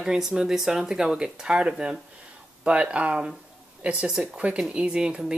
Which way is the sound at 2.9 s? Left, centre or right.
Right.